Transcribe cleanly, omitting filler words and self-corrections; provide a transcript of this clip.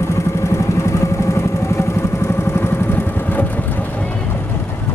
(no speech)